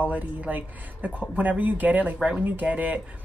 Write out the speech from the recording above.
Like whenever you get it, like right when you get it,